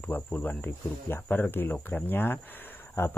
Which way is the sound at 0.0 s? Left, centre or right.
Left.